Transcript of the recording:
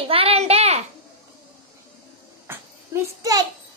പറയണ്ടേ? മിസ്റ്റർ.